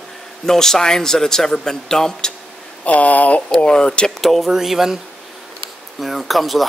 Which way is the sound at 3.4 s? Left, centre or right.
Centre.